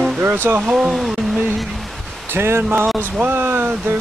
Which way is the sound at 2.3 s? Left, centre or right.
Right.